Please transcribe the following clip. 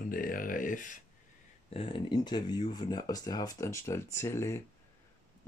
Von der RAF, ein Interview aus der Haftanstalt Celle.